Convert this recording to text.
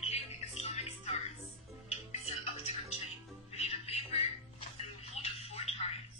King Islamic Stars. It's an octagon shape. We need a paper and we fold it four times.